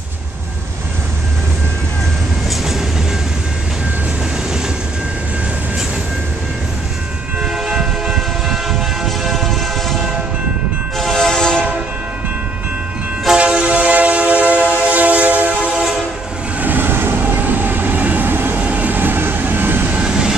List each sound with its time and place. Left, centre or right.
2.5 s train: centre
7.3 s train: centre
13.3 s train: centre
16.5 s vehicle: right
17.2 s train: right
18.6 s vehicle: right
20.0 s vehicle: centre